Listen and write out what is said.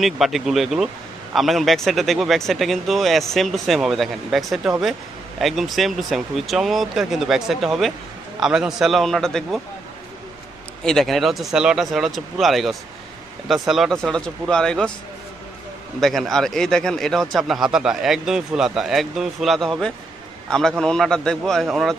Unique বাটিকগুলো এগুলো। আমরা এখন ব্যাক সাইডটা দেখবো। ব্যাক সাইডটা কিন্তু same to same হবে। দেখেন ব্যাক সাইডটা হবে একদম same to same, খুবই চমৎকার কিন্তু ব্যাক সাইডটা হবে। আমরা এখন সালোয়ার ওড়নাটা দেখবো। এই দেখেন এটা হচ্ছে সালোয়ারটা, সালোয়ারটা হচ্ছে পুরো 2.5 গজ। এটা সালোয়ারটা, সালোয়ারটা হচ্ছে পুরো 2.5 গজ। দেখেন আর এই দেখেন এটা হচ্ছে আপনার হাতাটা, একদমই ফুল হাতা, একদমই ফুল হাতা হবে। আমরা এখন ওড়নাটা দেখবো। ওড়নাটা।